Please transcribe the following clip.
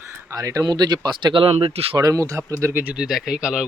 আর এটার মধ্যে যে পাঁচটা কালার আমরা একটু শর্টের মধ্যে আপনাদেরকে যদি দেখাই কালার।